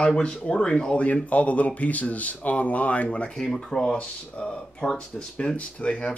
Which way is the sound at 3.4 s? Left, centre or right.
Centre.